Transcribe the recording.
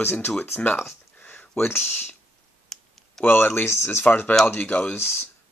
Into its mouth, which, well, at least as far as biology goes,